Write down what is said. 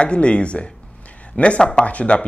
Laser. Nessa parte da